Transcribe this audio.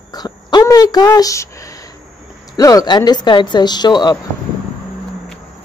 Oh my gosh. Look, and this card says show up.